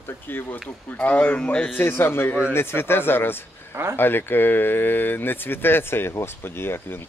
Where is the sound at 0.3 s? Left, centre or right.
Left.